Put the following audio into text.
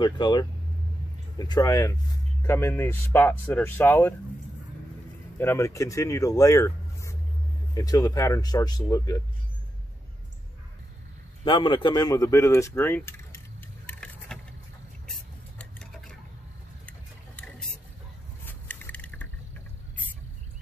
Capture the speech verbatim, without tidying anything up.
Color and try and come in these spots that are solid, and I'm gonna continue to layer until the pattern starts to look good. Now I'm gonna come in with a bit of this green.